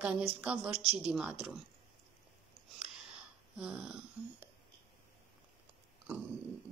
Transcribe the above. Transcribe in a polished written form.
Օրգանիզմ կա, որ չի դիմադրում։